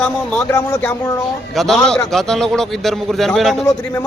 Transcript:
మా గ్రామంలో క్యాంపు ఉండడం, గతంలో కూడా ఒక ఇద్దరు ముగ్గురు చనిపోయినట్టు. గతంలో 3 మెంబర్స్.